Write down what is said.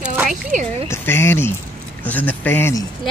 Go right here. The fanny. Goes in the fanny.